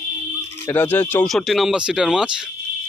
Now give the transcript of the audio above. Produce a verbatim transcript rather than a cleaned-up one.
এটা হচ্ছে চৌষট্টি নাম্বার সিটের মাছ।